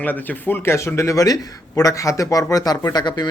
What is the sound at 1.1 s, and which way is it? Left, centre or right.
Speech, left.